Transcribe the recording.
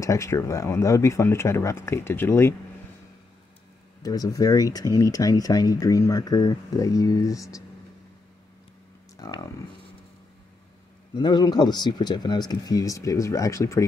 Texture of that one. That would be fun to try to replicate digitally. There was a very tiny, tiny, tiny green marker that I used. Then there was one called a Supertip, and I was confused, but it was actually pretty